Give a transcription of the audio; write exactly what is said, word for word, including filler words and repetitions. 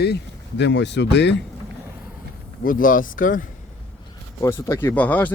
Йдемо сюди. Будь ласка. Ось отакий багажник.